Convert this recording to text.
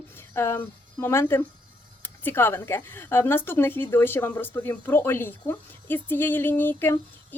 моменти цікавинки. В наступних відео ще вам розповім про олійку із цієї лінійки.